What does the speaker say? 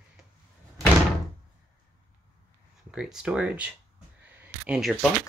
Some great storage. And your bunk.